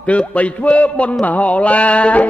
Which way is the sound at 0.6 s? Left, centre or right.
Left.